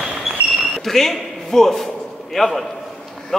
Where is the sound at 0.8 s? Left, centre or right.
Centre.